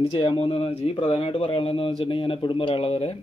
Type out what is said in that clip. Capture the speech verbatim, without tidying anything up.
ഇനി ചെയ്യാൻ പോകുന്നതെന്ന് വെച്ചാൽ, ഈ പ്രധാനമായിട്ട് പറയാനുള്ളതെന്ന് വെച്ചിട്ടുണ്ടെങ്കിൽ ഞാൻ എപ്പോഴും പറയാനുള്ളത് പോലെ.